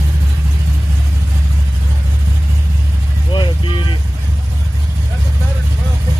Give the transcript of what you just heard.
What a beauty.